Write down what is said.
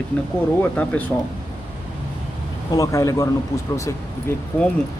Aqui na coroa, tá, pessoal? Vou colocar ele agora no pulso para você ver como